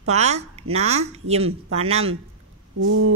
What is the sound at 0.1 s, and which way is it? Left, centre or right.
A woman's voice, centre.